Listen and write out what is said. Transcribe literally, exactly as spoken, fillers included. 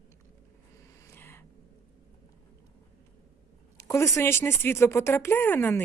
Коли сонячне світло потрапляє на них,